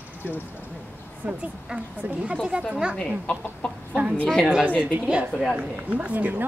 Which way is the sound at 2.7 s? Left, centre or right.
Centre.